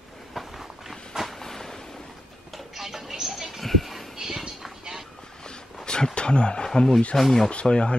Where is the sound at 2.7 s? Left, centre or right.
Centre.